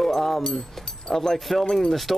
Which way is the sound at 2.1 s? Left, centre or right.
Centre.